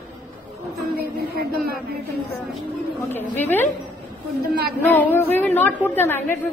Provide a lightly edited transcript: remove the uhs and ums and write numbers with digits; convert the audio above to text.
And we will put the magnet inside. Okay, we will put the magnet. No, we will not put the magnet. We